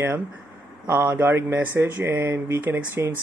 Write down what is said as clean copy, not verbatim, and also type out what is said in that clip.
Direct message, and we can exchange